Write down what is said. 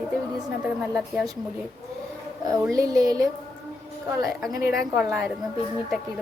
ആദ്യത്തെ വീഡിയോസിനകത്തൊക്കെ നല്ല അത്യാവശ്യം മുടി ഉള്ളില്ലേൽ കൊള്ളാം, അങ്ങനെ ഇടാൻ കൊള്ളാമായിരുന്നു. പിന്നിട്ടൊക്കെ.